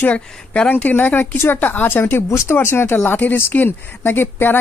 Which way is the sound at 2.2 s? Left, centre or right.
Left.